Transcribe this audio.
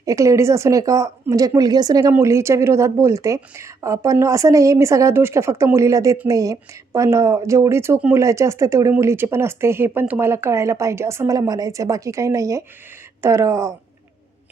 एक लेडीज असून एका, म्हणजे एक मुलगी असून एका मुलीच्या विरोधात बोलते. पण असं नाही आहे, मी सगळा दोष काय फक्त मुलीला देत नाही आहे, पण जेवढी चूक मुलाची असते तेवढी मुलीची पण असते, हे पण तुम्हाला कळायला पाहिजे असं मला म्हणायचं आहे, बाकी काही नाही आहे. तर.